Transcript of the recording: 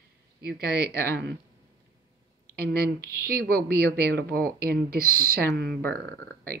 You guys, and then she will be available in December, I